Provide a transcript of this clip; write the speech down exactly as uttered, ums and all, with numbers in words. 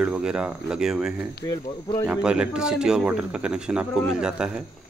वगैरह लगे हुए हैं। यहाँ पर इलेक्ट्रिसिटी और वाटर का कनेक्शन आपको मिल जाता है।